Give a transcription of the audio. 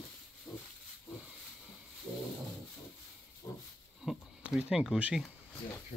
What do you think, Goosey?